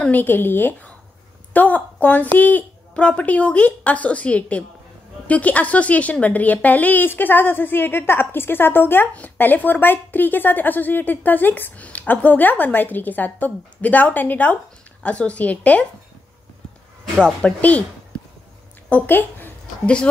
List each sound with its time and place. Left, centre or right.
0.0 s a woman's voice: left
17.2 s speech: centre
18.9 s a woman's voice: left